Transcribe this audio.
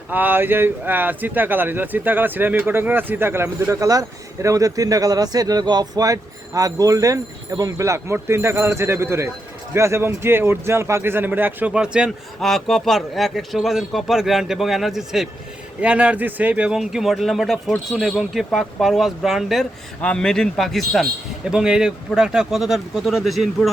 এই যে চিতা কালার, এটা চিতা colour, ceramic coating করা চিতা কালার, দুটো কালার। এটার মধ্যে তিনটা কালার আছে। এটা হলো off white, golden এবং ব্ল্যাক, মোট তিনটা কালার আছে এটার ভিতরে ভিউয়ার্স। এবং কি অরিজিনাল পাকিস্তানি, মানে 100% copper, 100% copper guarantee এবং এনার্জি সেফ এবং কি মডেল নাম্বারটা ফরচুন এবং কি পাক পারওয়াজ ব্র্যান্ডের, মেড ইন পাকিস্তান। এবং এই প্রোডাক্টটা কতটা কতটা দেশে ইম্পোর্ট।